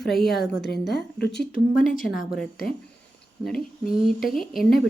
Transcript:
Fry ಆಗೋದ್ರಿಂದ ರುಚಿ ತುಂಬಾ ಚೆನ್ನಾಗಿ ಬರುತ್ತೆ. ನೋಡಿ, ನೀಟಾಗಿ ಎಣ್ಣೆ.